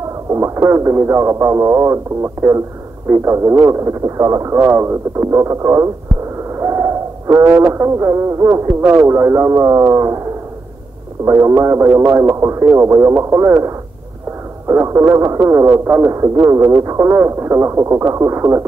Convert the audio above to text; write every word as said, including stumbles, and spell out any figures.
הוא מקל במידה רבה מאוד, הוא מקל בהתארגנות, בכניסה לקרב ובתוצאות הקרב. ולכן גם זו הסיבה אולי למה ביומיים, ביומיים החולפים או ביום החולף אנחנו לא זכינו לאותם הישגים וניצחונות שאנחנו כל כך מפונקים.